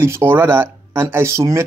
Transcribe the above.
Ellipse, or rather an isometric.